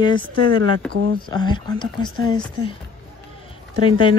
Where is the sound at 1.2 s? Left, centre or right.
Centre.